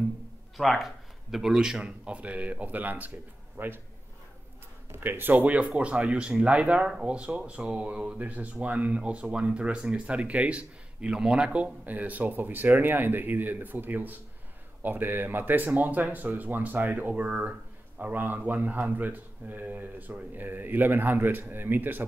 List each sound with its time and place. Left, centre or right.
0.6 s a man's voice: centre; by 3.8 s right
4.9 s speech: right